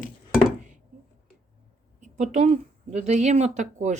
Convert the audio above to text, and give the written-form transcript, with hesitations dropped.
І потім додаємо також.